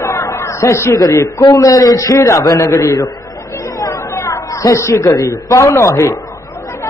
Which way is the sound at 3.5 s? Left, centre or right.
Left.